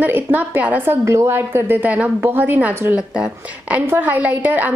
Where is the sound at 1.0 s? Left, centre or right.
Right.